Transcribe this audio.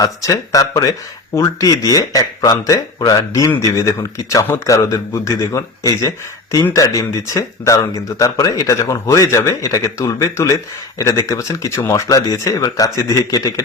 ভাজছে। তারপরে উল্টিয়ে দিয়ে এক প্রান্তে ওরা ডিম দিবে। দেখুন কি চমৎকার ওদের বুদ্ধি, দেখুন এই যে তিনটা ডিম দিচ্ছে, দারুণ কিন্তু। তারপরে এটা যখন হয়ে যাবে এটাকে তুলবে, তুলে এটা দেখতে পাচ্ছেন কিছু মশলা দিয়েছে। এবার কাঁচি দিয়ে কেটে কেটে।